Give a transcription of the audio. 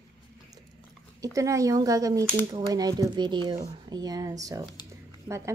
Ito na yung gagamitin ko when I do video. Ayan, so, but I'm